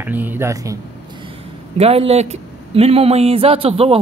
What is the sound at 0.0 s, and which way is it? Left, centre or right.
Speech, centre.